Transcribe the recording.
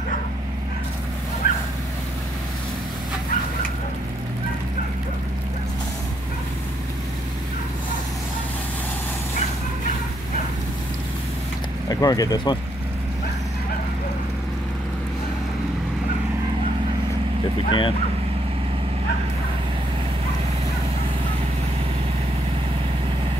I'm going to get this one. If we can.